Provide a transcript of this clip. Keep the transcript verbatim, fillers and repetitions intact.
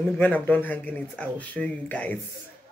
Maybe when I'm done hanging it, I will show you guys.